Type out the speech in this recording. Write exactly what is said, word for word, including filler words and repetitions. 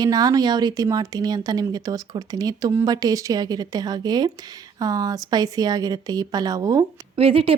ನಾನು ಯಾವ ರೀತಿ ಮಾಡ್ತೀನಿ ಅಂತ ನಿಮಗೆ ತೋರಿಸ್ಕೊಡ್ತೀನಿ. ತುಂಬ ಟೇಸ್ಟಿಯಾಗಿರುತ್ತೆ, ಹಾಗೆ ಸ್ಪೈಸಿಯಾಗಿರುತ್ತೆ ಈ ಪಲಾವು. ವೆಜಿಟೇಬಲ್.